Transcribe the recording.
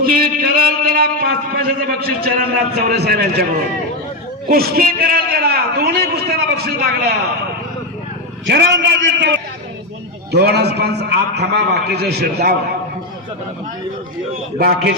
कुस्ती कराल त्याला 5 पैशाचं बक्षीस चरणराज चौरे साहेब यांच्याकडून. कुस्ती कराल त्याला, दोन्ही कुस्त्यांना बक्षीस लागलं. चरणराज चौरे. दोनच पंच आत थांबा, बाकीचे शिरदाव बाकी.